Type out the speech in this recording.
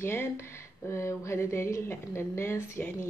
مزيان، وهذا دليل على ان الناس يعني.